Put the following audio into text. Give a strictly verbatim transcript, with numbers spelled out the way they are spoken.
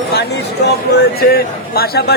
পানির স্টক রয়েছে, পাশাপাশি।